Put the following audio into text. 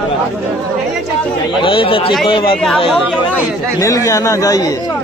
जाइए चाची, कोई बात नहीं, मिल गया ना, जाइए।